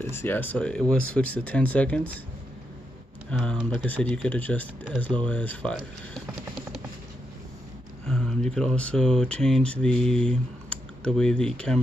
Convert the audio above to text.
Yeah, so it was switched to 10 seconds. Like I said, you could adjust as low as 5. You could also change the way the camera